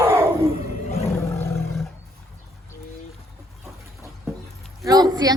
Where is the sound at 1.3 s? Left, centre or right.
Centre.